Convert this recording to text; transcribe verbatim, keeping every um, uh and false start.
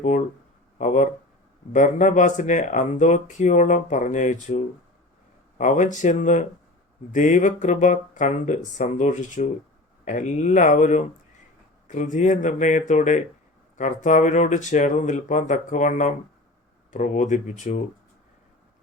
അപ്പോൾ അവർ ബർന്നബാസിനെ അന്ത്യോക്യയോളം പറഞ്ഞയച്ചു. അവൻ ചെന്ന് ദൈവകൃപ കണ്ട് സന്തോഷിച്ചു. എല്ലാവരും ഹൃദയനിർണയത്തോടെ കർത്താവിനോട് ചേർന്ന് നിൽപ്പാൻ തക്കവണ്ണം പ്രബോധിപ്പിച്ചു.